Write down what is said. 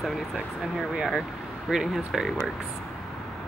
76, and here we are reading his very works.